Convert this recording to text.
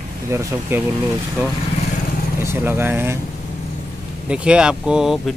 इधर सब केबल उसको ऐसे लगाए हैं। देखिए आपको।